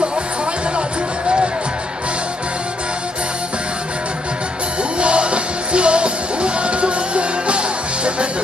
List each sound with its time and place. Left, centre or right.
4.8 s music: right